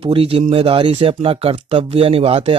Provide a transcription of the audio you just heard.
पूरी जिम्मेदारी से अपना कर्तव्य निभाते।